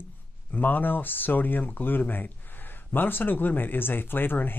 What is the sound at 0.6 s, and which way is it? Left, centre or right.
Speech, left.